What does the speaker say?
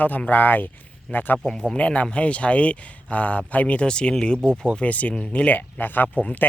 าทำลายนะครับผมแนะนำให้ใช้ ไพมิโทซินหรือบูโพเฟซินนี่แหละนะครับผมแต่